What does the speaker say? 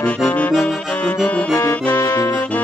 (no speech)